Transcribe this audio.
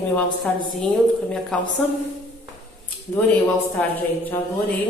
Meu All-Starzinho com a minha calça. Adorei o All-Star, gente. Adorei.